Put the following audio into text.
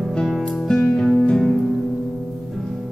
(no speech)